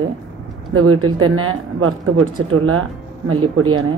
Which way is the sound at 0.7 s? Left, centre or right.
Right.